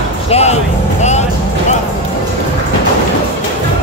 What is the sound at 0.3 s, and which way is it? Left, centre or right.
Speech, left.